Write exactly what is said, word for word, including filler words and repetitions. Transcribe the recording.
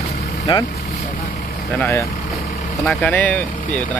Non? Enak ya. Tenagane piye tenaga?